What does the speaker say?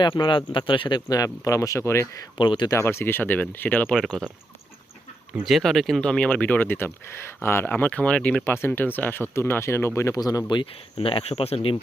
আপনারা ডাক্তারের সাথে পরামর্শ করে পরবর্তীতে আবার চিকিৎসা দেবেন, সেটা হলো পরের কথা। যে কারণে কিন্তু আমি আমার ভিডিওটা দিতাম। আর আমার খামারের ডিমের পার্সেন্টেজ 70 না 80 না 90 না 95 না 100% ডিম।